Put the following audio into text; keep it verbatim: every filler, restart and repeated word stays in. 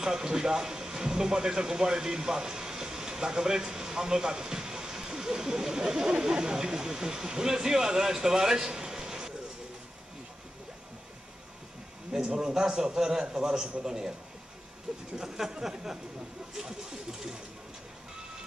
Satului, dar nu poate să coboare din pat. Dacă vreți, am notat. Bună ziua, dragi tovarăși! Deci voluntar se oferă tovarășul Petonier.